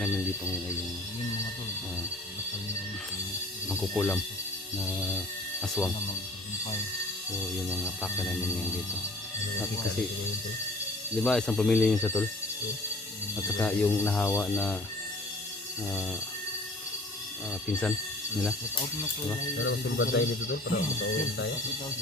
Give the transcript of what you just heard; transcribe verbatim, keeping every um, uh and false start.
Namin dito ngayon ay yung Yun mga tol. uh, Dasal niyo kami sa mangkukulam na aswang. Sana magtagumpay. So yun ang paka namin ngayon dito. At kasi, di ba isang pamilya yun sa tol? At saka yung nahawa na ah, ah, pinsan nila. Shout out na ko. Diba? Sana masulbad tayo dito, tol, para makauwi na tayo.